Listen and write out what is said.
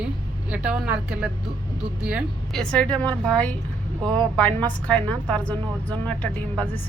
এটাও নারকেলের দুধ দিয়ে। এ সাইডে আমার ভাই, ও বাইন মাছ খায় না, তার জন্য ওর জন্য একটা ডিম ভাজিছি।